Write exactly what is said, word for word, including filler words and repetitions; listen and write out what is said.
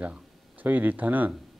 저희 리타는.